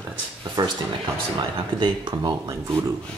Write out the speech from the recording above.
That's the first thing that comes to mind. How could they promote like voodoo?